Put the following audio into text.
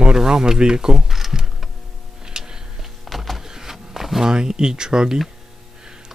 Motorama vehicle, my e-truggy.